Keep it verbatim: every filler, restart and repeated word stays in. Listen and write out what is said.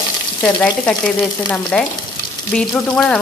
ചെറുതായിട്ട് കട്ട് ചെയ്ത് വെച്ച് നമ്മുടെ ബീട്രൂട്ടും കൂടെ.